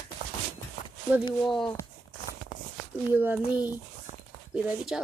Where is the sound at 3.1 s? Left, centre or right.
Centre.